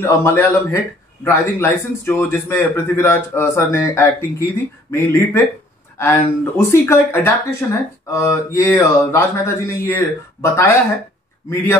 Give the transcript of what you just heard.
Malayalam hit driving licence, जो जिसमें Prithviraj sir ने एक्टिंग की थी मेन लीड पे, एंड उसी का एक अडेप्टेशन है। ये राज मेहता जी ने ये बताया है मीडिया।